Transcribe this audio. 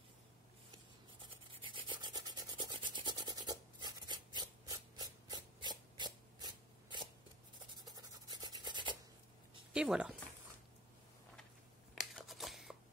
Et voilà.